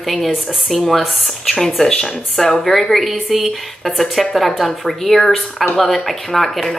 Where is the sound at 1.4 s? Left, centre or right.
Centre.